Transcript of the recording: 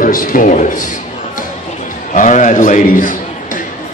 Sports. All right, ladies.